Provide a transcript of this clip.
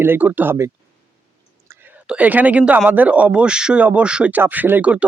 সেলাই করতে হবে। তো এখানে কিন্তু আমাদের অবশ্যই অবশ্যই চাপ সেলাই করতে।